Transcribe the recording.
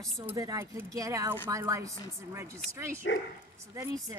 So that I could get out my license and registration. So then he said,